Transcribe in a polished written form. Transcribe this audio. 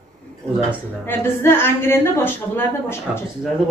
O'zi aslida. Bizda Angrenda boshqa, bularda boshqacha. Sizlarda.